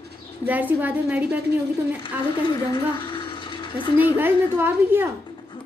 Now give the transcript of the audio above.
जाहिर सी बात है मेडी पैक नहीं होगी तो मैं आगे कैसे जाऊँगा। वैसे नहीं गाइस, मैं तो आ भी गया।